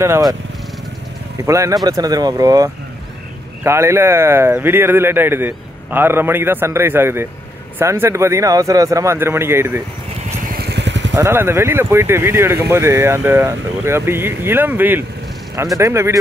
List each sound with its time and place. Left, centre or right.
0.0 s speech: centre
1.4 s speech: centre
10.5 s vehicle: right
11.1 s speech: centre